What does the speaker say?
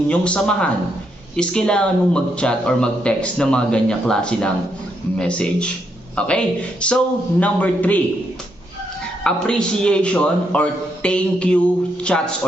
Inyong samahan is kailangan mong mag-chat or mag-text ng mga ganyang klase ng message. Okay? So, number 3, appreciation or thank you chats.